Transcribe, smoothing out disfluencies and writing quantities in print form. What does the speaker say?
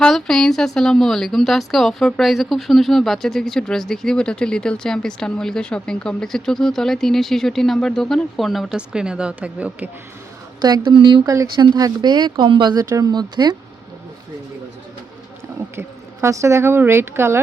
Hello friends, আসসালামু আলাইকুম। তো আজকে অফার প্রাইসে খুব সুন্দর সুন্দর বাচ্চাদের কিছু ড্রেস দেখিয়ে দিব। এটা হচ্ছে little champ eastern Mallika shopping কমপ্লেক্সের চতুর্থ তলায় 3-66 নাম্বার দোকানের ফোন নাম্বারটা স্ক্রিনে দেওয়া থাকবে। ওকে, তো একদম নিউ কালেকশন থাকবে কম বাজেটের মধ্যে। ওকে, ফার্স্টে দেখাবো রেড কালার।